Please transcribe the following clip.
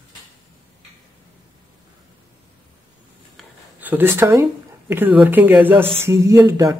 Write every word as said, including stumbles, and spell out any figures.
So this time it is working as a serial data.